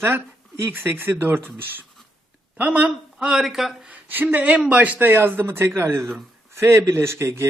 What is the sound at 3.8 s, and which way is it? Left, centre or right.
Speech, right.